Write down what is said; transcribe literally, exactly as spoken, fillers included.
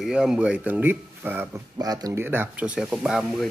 mười tầng líp và ba tầng đĩa đạp cho xe có ba mươi.